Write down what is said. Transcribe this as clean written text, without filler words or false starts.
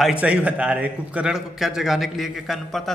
भाई सही बता रहे, कुंभकर्ण को क्या जगाने के लिए क्या करना पड़ता?